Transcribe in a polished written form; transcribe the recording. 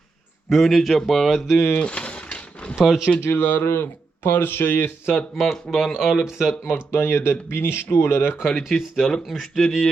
Böylece bazı parçacıları parçayı satmakla, alıp satmaktan ya da bilinçli olarak kalitesiz alıp müşteriye